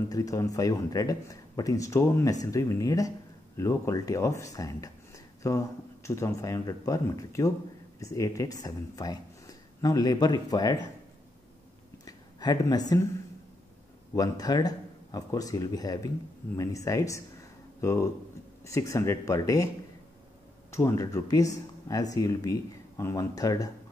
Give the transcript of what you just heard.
3500, but in stone masonry we need low quality of sand. So 2500 per meter cube is 8875. Now labor required, head mason 1/3, of course he will be having many sides, so 600 per day, 200 rupees, as he will be on 1/3.